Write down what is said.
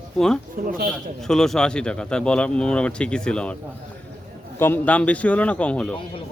হ্যাঁ? 1680 টাকা। তাই বলার মোটামুটি ঠিকই ছিল আমার। কম দাম বেশি হলো না কম হলো?